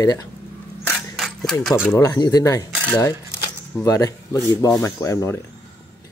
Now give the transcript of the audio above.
Đấy ạ. Cái thành phẩm của nó là như thế này. Đấy. Và đây, bác nhìn bo mạch của em nó đấy.